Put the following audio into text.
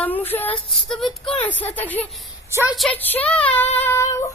Může to být konec, takže čau, čau, čau!